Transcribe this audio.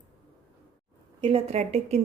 ఇలా థ్రెడ్ ఎక్కించిన.